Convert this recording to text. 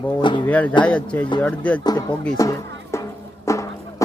બહુ હજી વેળ જાય જ છે, હજી અડધે જ તે પોગી છે.